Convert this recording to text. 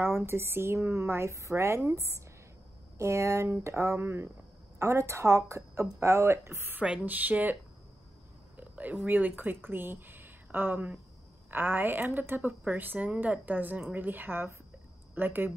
To see my friends, and I want to talk about friendship really quickly. I am the type of person that doesn't really have like a